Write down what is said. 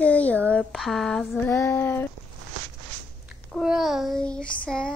Your power. Grow yourself.